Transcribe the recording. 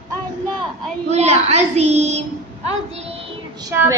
अल्लाह अज़ीम। अज़ीम।